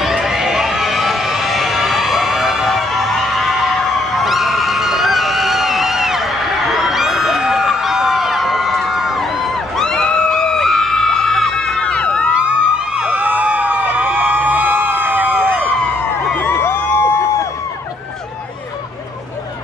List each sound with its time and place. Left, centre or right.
0.0 s run: centre
6.9 s a sound: centre
9.8 s crowd: centre
11.8 s crowd: centre
12.4 s a sound: centre
16.3 s crowd: left